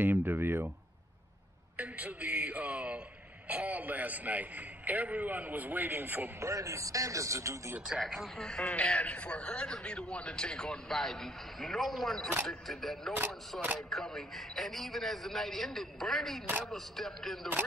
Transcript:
Ashamed of you. Into the hall last night, everyone was waiting for Bernie Sanders to do the attacking. And for her to be the one to take on Biden, no one predicted that. No one saw that coming. And even as the night ended, Bernie never stepped in the ring.